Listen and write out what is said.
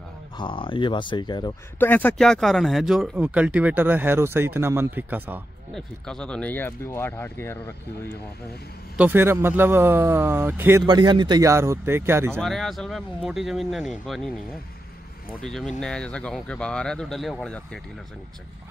हाँ, ये बात सही कह रहे हो। तो ऐसा क्या कारण है जो कल्टीवेटर हैरो से इतना मन फीका सा? नहीं, फीका सा तो नहीं है, अभी वो 8-8 के हैरो रखी हुई है वहाँ पे मेरी। तो फिर मतलब खेत बढ़िया नहीं तैयार होते, क्या रीजन है? हमारे यहाँ असल में मोटी जमीन नहीं बनी नहीं है, मोटी जमीन नहीं है, जैसा गांव के बाहर है तो डले उखड़ जाते हैं टीलर से नीचे।